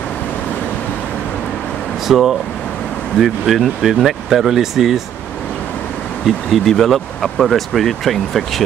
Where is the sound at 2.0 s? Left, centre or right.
Centre.